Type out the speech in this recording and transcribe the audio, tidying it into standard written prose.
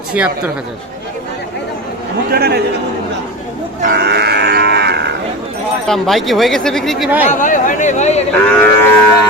76,000। দাম ভাই কি হয়ে গেছে বিক্রি কি ভাই? ভাই হয় নাই ভাই।